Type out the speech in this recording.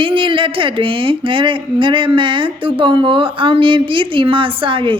င်းကြီးလက်ထက်တွင် ငရမန်သူပုန်ကို အောင်မြင်ပြီးသည်မှစ၍